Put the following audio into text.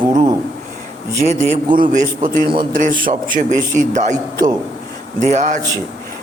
গুরু, যে দেবগুরু বৃহস্পতির মধ্যে সবচেয়ে বেশি দায়িত্ব দেয়া আছে।